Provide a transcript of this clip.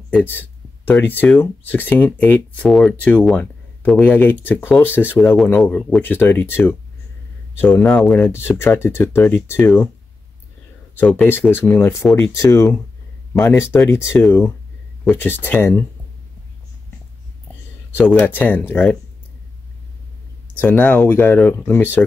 It's 32, 16, 8, 4, 2, 1. But we gotta get to closest without going over, which is 32. So now we're gonna subtract it to 32. So basically it's gonna be like 42 minus 32, which is 10. So we got 10, right? So now we gotta, let me circle.